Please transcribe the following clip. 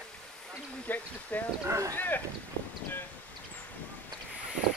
Easily gets us down. Yeah.